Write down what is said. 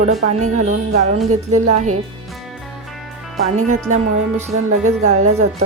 थोडं पाणी घालून गाळून घेतलेलं आहे. पाणी घातल्यामुळे मिश्रण लगेच गाळलं जातं.